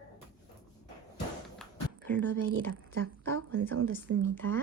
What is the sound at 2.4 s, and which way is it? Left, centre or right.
Speech, right.